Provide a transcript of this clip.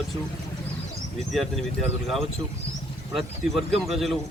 కావచ్చు, విద్యార్థిని విద్యార్థులు కావచ్చు, ప్రతి వర్గం ప్రజలు.